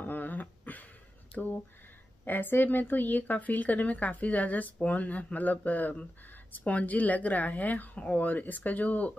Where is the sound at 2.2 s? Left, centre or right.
Left.